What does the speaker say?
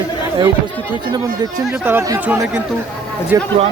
উপস্থিত হয়েছেন এবং দেখছেন যে তারা পিছনে কিন্তু যে ত্রাণ।